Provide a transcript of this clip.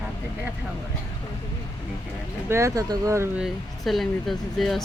হাতে ব্যথা করে। ব্যথা তো করবে, স্যালাইন দিতেছে যে।